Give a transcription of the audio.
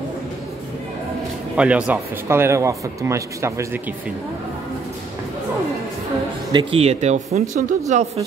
Olha os alfas. Qual era o alfa que tu mais gostavas daqui, filho? Daqui até ao fundo são todos alfas.